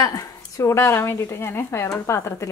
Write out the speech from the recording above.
ചൂടാറാൻ വേണ്ടിയിട്ട് ഞാൻ വേറൊരു പാത്രത്തിൽ.